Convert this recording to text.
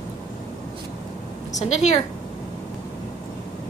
Send it here.